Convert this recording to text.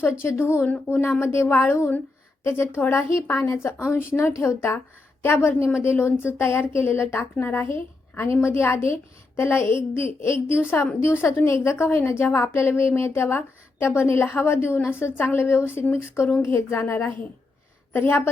स्वच्छ धुवून उन्हामध्ये वाळवून त्याच्यात थोडाही पाण्याचा अंश न ठेवता त्या बरणीमध्ये लोणचं तयार केलेलं टाकणार आहे. आणि मध्ये आधी त्याला एक दिवसातून एकदा का होईना, जेव्हा आपल्याला वेळ मिळेल तेव्हा त्या बरणीला हवा देऊन असं चांगलं व्यवस्थित मिक्स करून घेत जाणार आहे. तर ह्या.